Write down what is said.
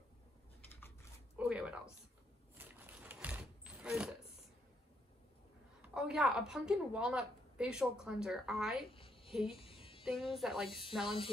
Okay, what else? What is this? Oh yeah, a pumpkin walnut facial cleanser. I hate things that like smell and taste.